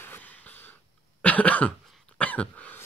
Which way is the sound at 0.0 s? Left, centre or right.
Left.